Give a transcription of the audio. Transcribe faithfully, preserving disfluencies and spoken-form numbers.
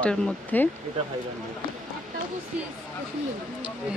এটার মধ্যে।